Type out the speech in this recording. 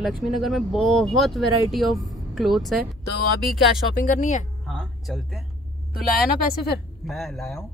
लक्ष्मी नगर में बहुत variety of clothes है। तो अभी क्या शॉपिंग करनी है? हाँ चलते हैं। तो लाया ना पैसे फिर? मैं लाया हूँ।